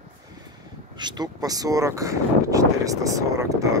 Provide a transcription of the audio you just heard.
Штук по 40, 440, так.